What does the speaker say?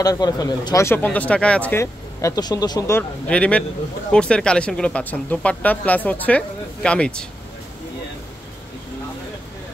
Order করে ফেলবেন। 650 টাকায় আজকে এত সুন্দর সুন্দর রেডিমেড কোর্সের কালেকশনগুলো পাচ্ছেন। দোপাট্টা প্লাস হচ্ছে কামিজ।